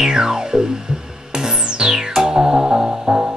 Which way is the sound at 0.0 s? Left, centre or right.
Centre.